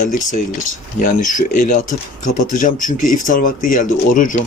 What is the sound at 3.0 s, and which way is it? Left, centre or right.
Speech, left.